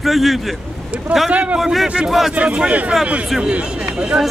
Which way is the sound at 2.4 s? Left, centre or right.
Right.